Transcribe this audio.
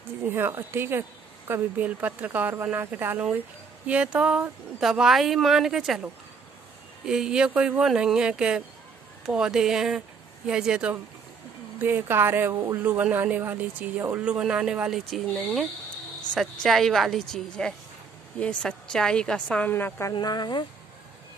हाँ ठीक है, कभी बेलपत्र का और बना के डालूंगी। ये तो दवाई मान के चलो, ये कोई वो नहीं है कि पौधे हैं या ये तो बेकार है, वो उल्लू बनाने वाली चीज़ है। उल्लू बनाने वाली चीज़ नहीं है, सच्चाई वाली चीज़ है। ये सच्चाई का सामना करना है।